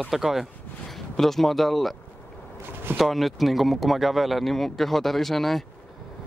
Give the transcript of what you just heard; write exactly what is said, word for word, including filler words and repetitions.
Totta kai. Mutta jos mä oon tälle, tää on nyt niinku kun mä kävelen, niin mun keho tärisee näin.